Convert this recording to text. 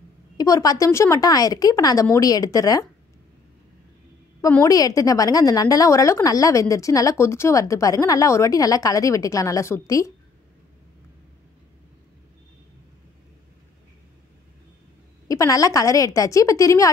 இப்போ ஒரு 10 நிமிஷம் மட்டும் ஆயிருக்கு. இப்போ நான் அந்த மூடி எடுத்துடுறேன். இப்போ மூடி எடுத்துட்டேன் பாருங்கள். அந்த நண்டெல்லாம் ஓரளவுக்கு நல்லா வெந்துருச்சு. நல்லா கொதிச்சும் வருது பாருங்கள். நல்லா ஒரு வாட்டி நல்லா கலரி விட்டுக்கலாம் நல்லா சுற்றி. இப்போ நல்லா கலரி எடுத்தாச்சு. இப்போ திரும்பி